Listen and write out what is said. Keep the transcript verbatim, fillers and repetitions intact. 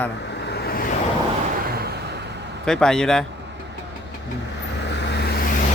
เคยไปอยู่นะ อืม.